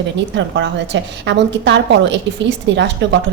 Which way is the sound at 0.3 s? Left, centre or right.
Right.